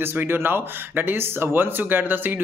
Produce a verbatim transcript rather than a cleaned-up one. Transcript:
This video now, that is uh, once you get the seat.